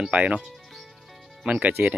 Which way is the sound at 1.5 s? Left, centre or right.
Right.